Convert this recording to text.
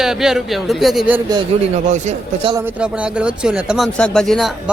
2 રૂપિયા સુધી. રૂપિયાથી 2 રૂપિયા જોડીનો ભાવ છે. તો ચાલો મિત્રો, આપણે આગળ વધશું ને તમામ શાકભાજીના.